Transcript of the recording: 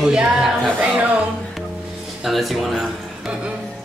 Yeah, I know. Unless you wanna.